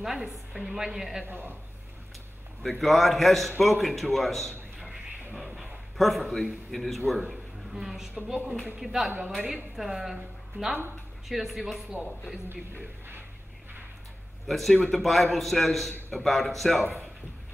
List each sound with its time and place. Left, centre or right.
0.0 s a woman's voice: centre
1.2 s a woman's voice: right
2.6 s a man's voice: centre
4.7 s a sound: centre
5.3 s music: centre
5.9 s a man's voice: centre
9.8 s a man's voice: centre
11.2 s a man's voice: centre
14.4 s a man's voice: centre